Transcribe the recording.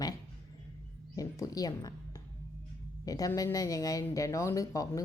ไหม เห็นปู่เอี่ยมอ่ะ เดี๋ยวถ้าไม่นั่นยังไง เดี๋ยวน้องนึกออกนึก